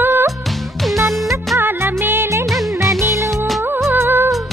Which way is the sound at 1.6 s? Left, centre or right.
Right.